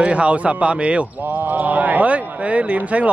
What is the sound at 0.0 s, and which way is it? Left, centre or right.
A man's voice, right.